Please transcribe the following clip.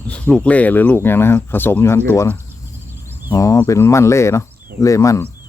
ลูกเล่หรือลูกอย่างนะครับผสมอยู่ทันตัวนะ อ๋อเป็นมั่นเล่เนาะเล่มั่น